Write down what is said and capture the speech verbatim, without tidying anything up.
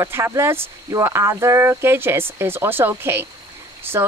Tablets, your other gadgets is also okay. So.